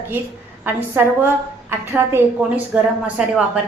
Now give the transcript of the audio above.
आणि सर्व 18 ते 19 गरम मसाले वापर.